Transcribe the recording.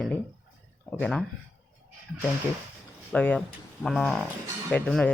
ఓకేనా? Thank you, love you all. మన bedroom.